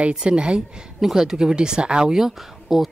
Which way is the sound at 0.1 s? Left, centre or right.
Right.